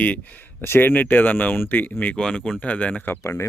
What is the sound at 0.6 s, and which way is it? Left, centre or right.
Speech, left.